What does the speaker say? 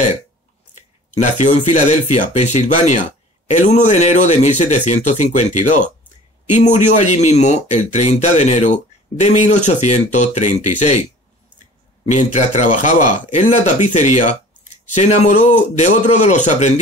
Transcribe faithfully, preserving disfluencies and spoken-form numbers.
Nació en Filadelfia, Pensilvania, el uno de enero de mil setecientos cincuenta y dos y murió allí mismo el treinta de enero de mil ochocientos treinta y seis. Mientras trabajaba en la tapicería, se enamoró de otro de los aprendices.